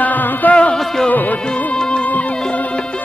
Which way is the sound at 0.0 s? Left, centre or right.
Left.